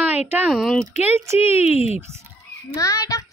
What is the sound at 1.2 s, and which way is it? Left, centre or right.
Speech, right.